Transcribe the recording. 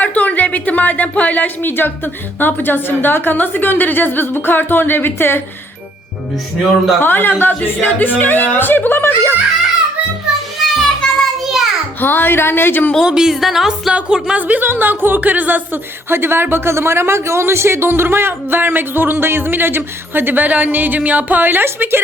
Karton Rabbit'i madem paylaşmayacaktın. Ne yapacağız şimdi Hakan? Nasıl göndereceğiz biz bu karton Rabbit'i? Düşünüyorum da aklıma Hala daha hiçbir şey gelmiyor düşünüyor düşünüyor, ya. hiçbir şey bulamadı ya. Yakalanıyor. Hayır anneciğim, o bizden asla korkmaz. Biz ondan korkarız asıl. Hadi ver bakalım, aramak onu şey dondurma vermek zorundayız Milacığım. Hadi ver anneciğim ya, paylaş bir kere.